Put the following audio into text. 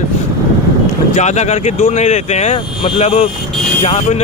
ज़्यादा करके दूर नहीं रहते हैं, मतलब जहाँ पे।